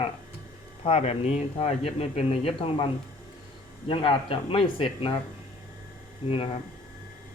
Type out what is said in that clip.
ผ้าแบบนี้ถ้าเย็บไม่เป็นเย็บทั้งวัน ยังอาจจะไม่เสร็จนะครับ นี่นะครับ